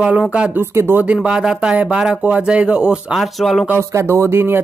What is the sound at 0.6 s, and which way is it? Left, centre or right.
Speech, right.